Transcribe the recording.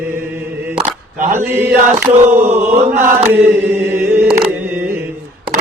কালিয়া সোনা রে।